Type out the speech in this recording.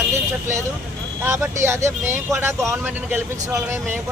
అందించట్లేదు. కాబట్టి అదే మేము కూడా గవర్నమెంట్ని గెలిపించిన వాళ్ళమే, మేము.